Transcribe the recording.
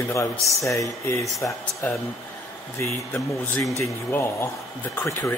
That I would say is that the more zoomed in you are, the quicker